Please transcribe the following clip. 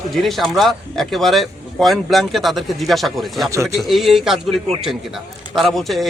জিনিস আমরা একেবারে পয়েন্ট ব্ল্যাঙ্কে তাদেরকে জিজ্ঞাসা করেছি, আপনারা কি এই এই কাজগুলি করছেন কিনা। তারা বলছে।